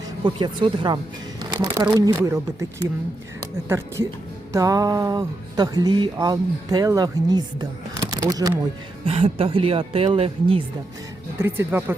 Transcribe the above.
По 500 грам. Макаронні вироби такі. Тагліантела гнізда. Боже мой, тагліателе гнізда. 32%